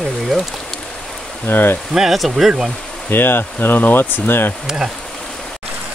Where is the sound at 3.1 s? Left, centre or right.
Left.